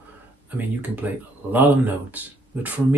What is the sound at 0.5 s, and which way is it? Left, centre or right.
Speech, centre.